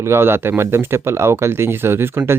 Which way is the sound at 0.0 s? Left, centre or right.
Right.